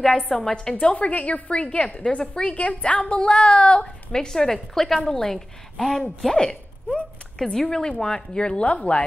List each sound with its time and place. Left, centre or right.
0.3 s a woman's voice: centre
0.6 s a woman's voice: left
2.5 s a woman's voice: left
3.0 s a woman's voice: left
4.3 s a woman's voice: centre
8.9 s a woman's voice: left